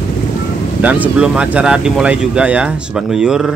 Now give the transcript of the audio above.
Dan sebelum acara dimulai juga ya Sobat Ngliyur,